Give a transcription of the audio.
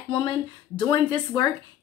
Woman doing this work.